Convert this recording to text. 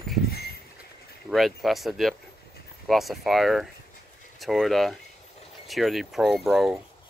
Red Plasti-Dip, Glossifier, Toyota TRD Pro Bro.